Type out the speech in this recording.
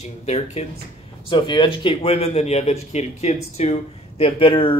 Their kids. So if you educate women, then you have educated kids too. They have better.